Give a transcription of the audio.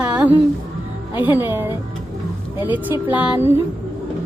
Ayan eh. Leche plan.